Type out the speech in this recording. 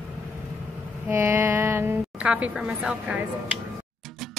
And coffee for myself, guys.